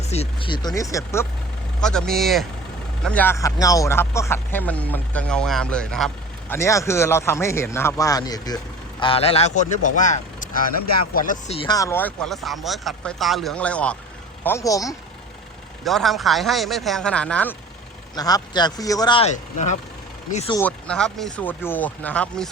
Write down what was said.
ฉีดตัวนี้เสร็จปุ๊บก็จะมี น้ำยาขัดเงานะครับ ก็ขัดให้มันจะเงางามเลยนะครับ อันนี้คือเราทำให้เห็นนะครับว่านี่คือ หลายๆคนที่บอกว่าน้ำยาขวดละ400-500ขวดละ300ขัดไฟตาเหลืองอะไรออก ของผม เดี๋ยวทำขายให้ไม่แพงขนาดนั้น นะครับ แจกฟรีก็ได้นะครับ มีสูตรนะครับ มีสูตรอยู่นะครับมี